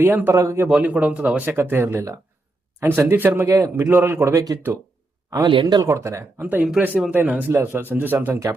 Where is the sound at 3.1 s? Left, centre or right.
Right.